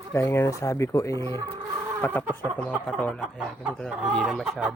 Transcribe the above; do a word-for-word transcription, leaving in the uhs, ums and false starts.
Gaya nga nasabi ko eh, patapos na itong mga patola, kaya ganito na, hindi na masyado.